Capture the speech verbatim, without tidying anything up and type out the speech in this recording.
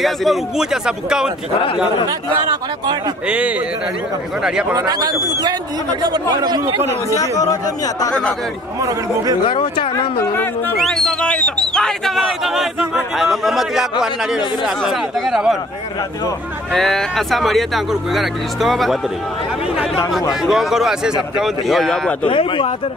Gucha sub county. Eh, nari nari Eh, asa Marieta nkuru kwigara Kristoba. Ngongoro ase sub county. Yo yo.